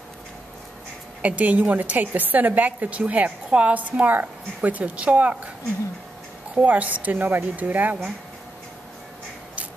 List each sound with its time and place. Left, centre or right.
1.2 s a woman's voice: right
6.5 s a woman's voice: right